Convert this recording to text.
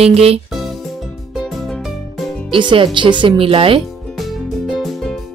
लेंगे। इसे अच्छे से मिलाएं।